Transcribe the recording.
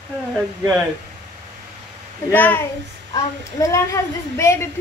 Oh, God. Yeah. Guys, Milan has this baby.